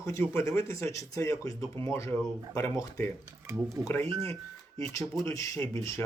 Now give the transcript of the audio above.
Хотів подивитися, чи це якось допоможе перемогти в Україні і чи будуть ще більші.